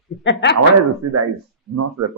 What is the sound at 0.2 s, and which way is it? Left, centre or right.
Speech, left.